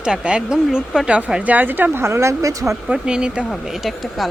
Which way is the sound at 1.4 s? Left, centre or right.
Right.